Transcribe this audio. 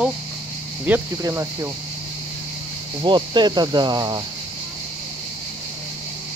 Ветки приносил. Вот это да!